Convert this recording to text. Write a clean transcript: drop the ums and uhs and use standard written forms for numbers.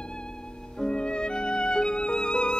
(no speech)